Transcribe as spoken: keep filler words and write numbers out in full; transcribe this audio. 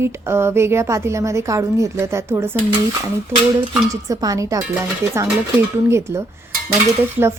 पीठ वेगळ्या पातेल्यामध्ये काढून घेतलं, त्यात थोडंसं मीठ आणि थोडं किंचितसं पाणी टाकलं आणि ते चांगलं फेटून घेतलं, म्हणजे ते फ्लफी.